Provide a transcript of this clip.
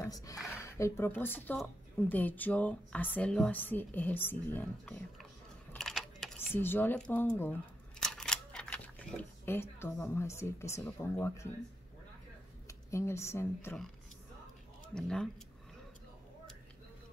El propósito de yo hacerlo así es el siguiente. Si yo le pongo esto, vamos a decir que se lo pongo aquí en el centro, ¿verdad?